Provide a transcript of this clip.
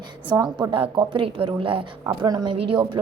Song போட்டால் copyright வரும்ல, அப்புறம் நம்ம வீடியோ அப்லோட்.